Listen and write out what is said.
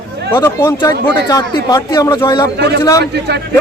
গত পঞ্চায়েত ভোটে 4টি প্রার্থী আমরা জয়লাভ করেছিলাম।